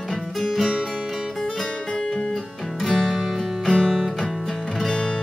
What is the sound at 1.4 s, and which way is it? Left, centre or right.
Music, centre.